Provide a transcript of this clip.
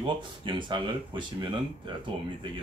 영상을 보시면은 도움이 되겠습니다.